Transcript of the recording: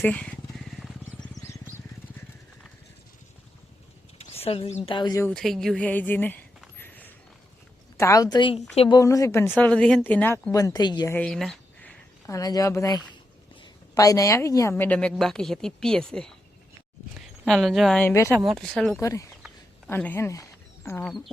શરદી તાવ જેવું થઈ ગયું છે આઈજીને. તાવ તો ઈ કે બહુ નથી, પણ શરદી હે ને તે નાક બંધ થઈ ગયા હે એના. અને જો આ બધા પાઈને આવી ગયા, મેડમ એક બાકી છે તે પીએ છે. હાલો, જો અહીં બેઠા મોટર ચાલુ કરી અને હે ને.